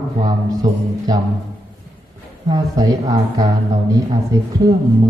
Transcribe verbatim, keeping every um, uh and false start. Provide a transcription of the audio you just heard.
ความทรงจำอาศัยอาการเหล่านี้อาศัยเครื่องมือ